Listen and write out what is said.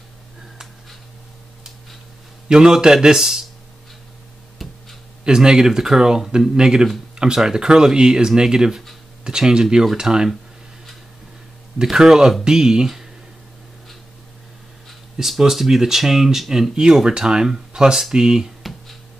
You'll note that this is negative the curl, the curl of E is negative the change in B over time. The curl of B is supposed to be the change in E over time plus the